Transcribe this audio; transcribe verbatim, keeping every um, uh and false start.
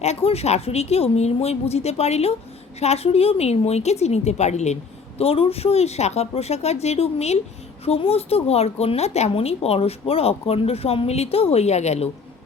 এখন শাশুড়িকেও মৃন্ময়ী বুঝিতে পারিল, শাশুড়িও মৃন্ময়ীকে চিনিতে পারিলেন। তরুর সহিত শাখা প্রশাখার যেরূপ মিল, সমস্ত ঘরকন্না তেমনি পরস্পর অখণ্ড সম্মিলিত হইয়া গেল।